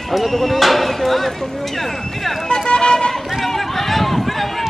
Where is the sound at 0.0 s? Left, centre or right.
Centre.